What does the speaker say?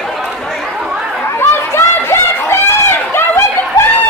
Let's go, Jackson! Go with the